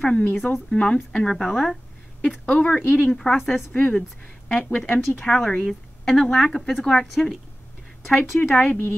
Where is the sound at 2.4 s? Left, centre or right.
Left.